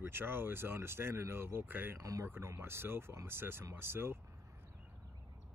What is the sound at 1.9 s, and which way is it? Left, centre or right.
Speech, right.